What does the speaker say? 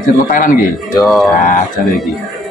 Sing teko Thailand iki. Yo. Jajal iki.